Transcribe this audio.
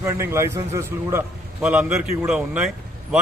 Vending licences కూడా వాళ్ళందరికీ కూడా ఉన్నాయి.